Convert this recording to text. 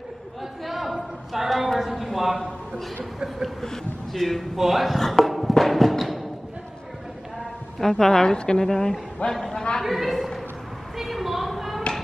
Let's go. Start over since you walk. 2, push. I thought I was going to die. What happened? You're just taking long though.